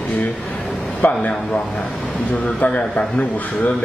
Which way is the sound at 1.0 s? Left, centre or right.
Left.